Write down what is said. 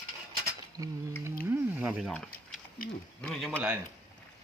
มาพี่น้อง นี่ยังบ่ไหลเนี่ย